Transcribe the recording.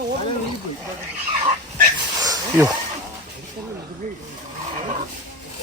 അയ്യോ.